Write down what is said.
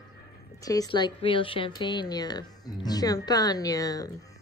It tastes like real champagne. Champagne.